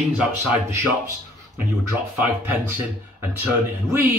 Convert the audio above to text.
Outside the shops, and you would drop 5 pence in and turn it, and whee,